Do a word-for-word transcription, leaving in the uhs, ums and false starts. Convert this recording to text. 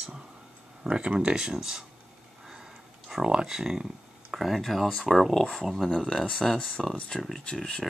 Recommendations for watching Grindhouse, Werewolf, Woman of the S S, so it's tribute to Sherry.